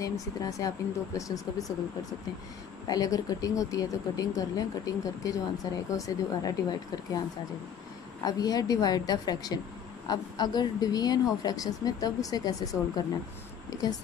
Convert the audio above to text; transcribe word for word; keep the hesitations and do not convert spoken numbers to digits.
Same इसी तरह से आप इन दो क्वेश्चंस को भी सोल्व कर सकते हैं। पहले अगर कटिंग होती है तो कटिंग कर लें, कटिंग करके जो आंसर आएगा उसे दोबारा डिवाइड करके आंसर आ जाएगा। अब यह है divide the fraction. अब अगर डिवीजन हो फ्रैक्शंस में तब उसे कैसे सोल्व करना है। देखिए।